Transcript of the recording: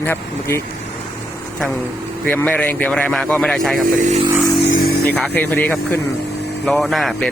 ครับเมื่อกี้ ช่างเตรียมแม่แรงเตรียมอะไรมาก็ไม่ได้ใช้ครับพอดี มีขาเครนพอดีครับขึ้นล้อหน้าเปลี่ยน